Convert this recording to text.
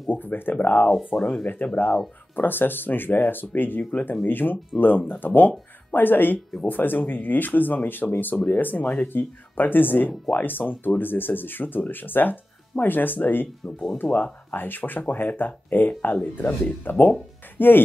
Corpo vertebral, forame vertebral, processo transverso, pedículo e até mesmo lâmina, tá bom? Mas aí eu vou fazer um vídeo exclusivamente também sobre essa imagem aqui para dizer quais são todas essas estruturas, tá certo? Mas nessa daí, no ponto A, a resposta correta é a letra B, tá bom? E aí,